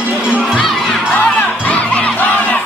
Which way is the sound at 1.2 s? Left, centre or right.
Left.